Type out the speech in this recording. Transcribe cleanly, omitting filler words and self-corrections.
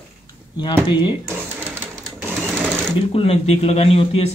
यहाँ पे ये बिल्कुल नज़दीक लगानी होती है।